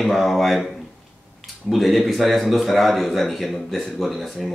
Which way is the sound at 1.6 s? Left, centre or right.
Centre.